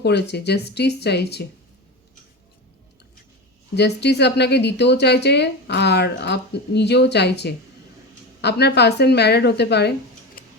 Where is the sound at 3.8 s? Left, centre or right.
Left.